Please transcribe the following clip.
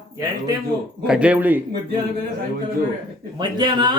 ಎರಡು ಟೈಮು. ಕಡಲೆ ಹುಳಿ. ಮಧ್ಯಾಹ್ನ ಬೇರೆ, ಸಾಯಂಕಾಲ ಬೇರೆ. ಮಧ್ಯಾಹ್ನ.